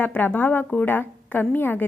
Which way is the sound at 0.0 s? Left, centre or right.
Left.